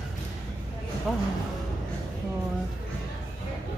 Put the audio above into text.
Oh.